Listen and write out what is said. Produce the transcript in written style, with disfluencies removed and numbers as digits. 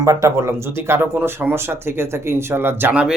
নাম্বারটা বললাম, যদি কারো কোনো সমস্যা থেকে থাকে ইনশাল্লাহ জানাবে।